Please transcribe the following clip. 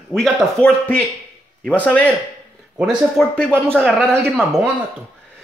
We got the fourth pick. Y vas a ver, con ese fourth pick vamos a agarrar a alguien mamón, vato.